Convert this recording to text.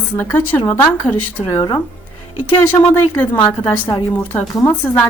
Kaçırmadan karıştırıyorum. İki aşamada ekledim arkadaşlar yumurta akımı. Sizler